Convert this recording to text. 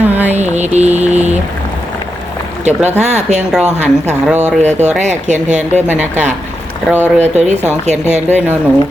ให้ดี จบแล้วค่ะเพียงรอหันค่ะ รอเรือตัวแรกเขียนแทนด้วยบรรยากาศ รอเรือตัวที่สองเขียนแทนด้วยนอหนู